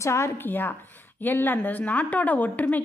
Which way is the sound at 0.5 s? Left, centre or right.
Left.